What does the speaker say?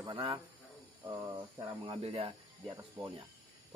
Bagaimana cara mengambilnya di atas pohonnya.